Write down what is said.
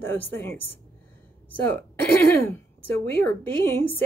Those things. So we are being